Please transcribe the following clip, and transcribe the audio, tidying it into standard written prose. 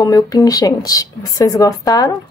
O meu pingente. Vocês gostaram?